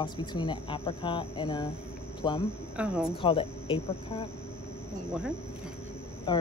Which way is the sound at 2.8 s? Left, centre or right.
Centre.